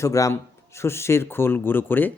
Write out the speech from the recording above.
গ্রাম শস্যের খোল গুঁড়ো করে।